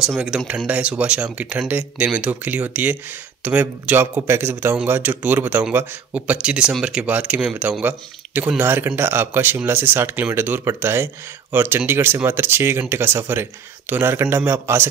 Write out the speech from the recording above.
मौसम एकदम ठंडा है, सुबह शाम की ठंड है, दिन में धूप खिली होती है। तो मैं जो आपको पैकेज बताऊंगा, जो टूर बताऊंगा, वो 25 दिसंबर के बाद के मैं बताऊंगा। देखो, नारकंडा आपका शिमला से 60 किलोमीटर दूर पड़ता है और चंडीगढ़ से मात्र 6 घंटे का सफ़र है। तो नारकंडा में आप आ सकते।